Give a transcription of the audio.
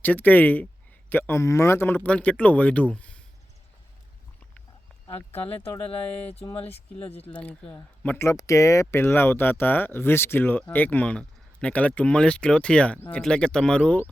વાતચીત કરી કે હમણાં તમારું ઉત્પાદન કેટલું વધ્યું? આ કાલે તોડેલા એ 44 કિલો જેટલા નીકળ્યા. મતલબ કે પહેલાં આવતા હતા 20 કિલો એક મણ ને કાલે 44 કિલો થયા. એટલે કે તમારું.